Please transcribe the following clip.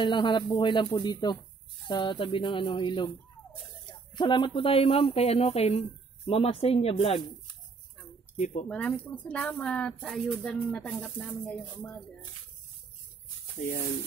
Lang hanap buhay lang po dito sa tabi ng ano ilog. Salamat po tayo, ma'am, kay Mama Senya Vlog. Di po. Marami pong salamat sa ayudang natanggap namin ngayong umaga. Ayan.